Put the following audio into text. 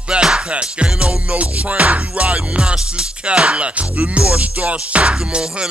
Backpack, ain't on no train, we riding nonsense Cadillac. The North Star system on